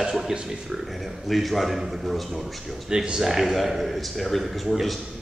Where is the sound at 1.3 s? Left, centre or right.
Centre.